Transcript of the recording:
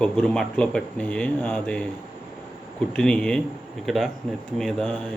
కొబ్బరి మట్టలు పట్టినవి, అది కుట్టినవి ఇక్కడ నెత్తి మీద.